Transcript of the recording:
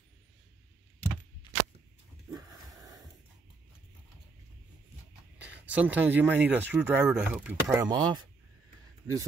Sometimes you might need a screwdriver to help you pry them off. This